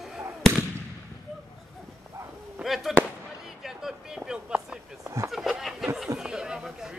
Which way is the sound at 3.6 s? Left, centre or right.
Centre.